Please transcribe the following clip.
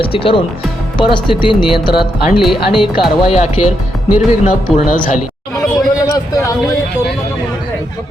करून परिस्थिती नियंत्रणात आणली आणि कारवाई अखेर निर्विघ्न पूर्ण झाली. आम्हाला बोलवलेलं असते, आम्ही करू नका म्हणत नाही.